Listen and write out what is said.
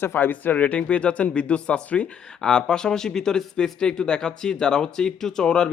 5 star rating পেয়ে যাচ্ছেন, বিদ্যুৎ সাশ্রয়ী। আর পাশাপাশি ভিতরে স্পেসটা একটু দেখাচ্ছি, যারা হচ্ছে একটু চওড়ার।